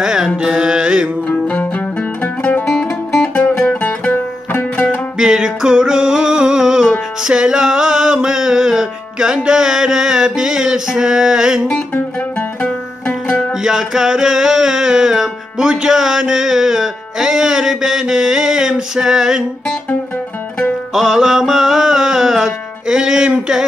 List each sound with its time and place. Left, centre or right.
0.0 s carnatic music: centre
1.5 s music: left
3.3 s music: left
5.2 s music: centre
11.9 s music: left
13.6 s music: centre
20.9 s music: centre